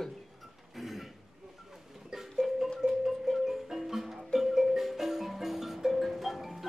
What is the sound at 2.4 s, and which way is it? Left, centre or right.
Music, centre.